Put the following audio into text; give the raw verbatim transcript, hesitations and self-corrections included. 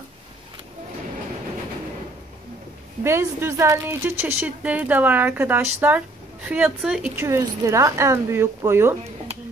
Bez düzenleyici çeşitleri de var arkadaşlar. Fiyatı iki yüz lira en büyük boyu.